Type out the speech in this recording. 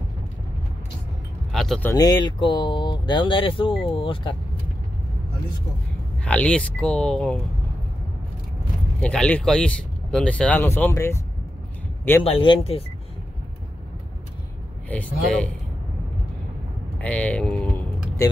Atotonilco. ¿De dónde eres tú, Oscar? Jalisco. Jalisco. En Jalisco ahí es donde se dan los hombres bien valientes. Claro. Te